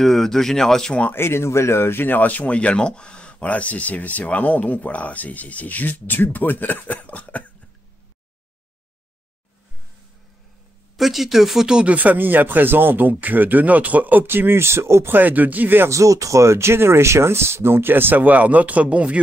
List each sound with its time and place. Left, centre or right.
0.0 s speech: centre
1.1 s speech: left
11.0 s speech: centre
11.6 s speech: right
15.1 s speech: right
15.9 s speech: right